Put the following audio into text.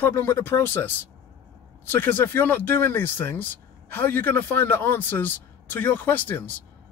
Problem with the process. So, because if you're not doing these things, how are you going to find the answers to your questions?